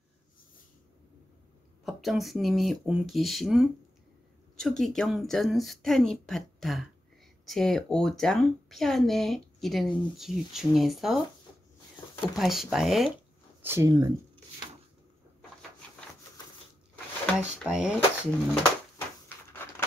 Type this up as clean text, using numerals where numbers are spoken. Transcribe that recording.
법정스님이 옮기신 초기경전 수타니파타 제5장 피안에 이르는 길 중에서 우파시바의 질문. 우파시바의 질문.